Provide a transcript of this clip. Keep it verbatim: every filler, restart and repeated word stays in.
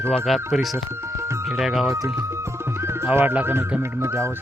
हिरवागार परिसर खेड्यागावातील आवडला का नाही कमेंटमध्ये अवश्य.